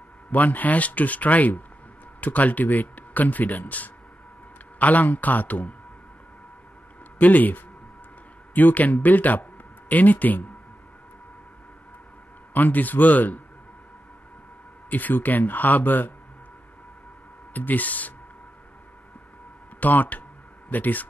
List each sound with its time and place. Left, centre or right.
0.3 s speech: left
7.2 s speech: left
12.5 s speech: left
14.9 s speech: left
17.6 s speech: left
19.8 s speech: left